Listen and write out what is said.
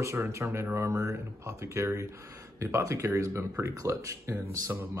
And Terminator Armor and Apothecary. The Apothecary has been pretty clutch in some of my